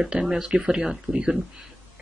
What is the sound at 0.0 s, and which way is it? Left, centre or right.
Speech, centre.